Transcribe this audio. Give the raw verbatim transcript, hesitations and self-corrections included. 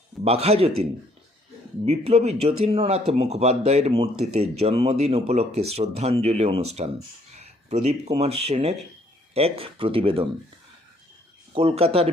বাঘা যতীন বিপ্লবী যতীন্দ্রনাথ মুখোপাধ্যায়ের মূর্তিতে জন্মদিন উপলক্ষে শ্রদ্ধাঞ্জলি অনুষ্ঠান। প্রদীপ কুমার সেনের এক প্রতিবেদন। কলকাতার।